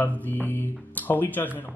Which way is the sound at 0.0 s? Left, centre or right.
Left.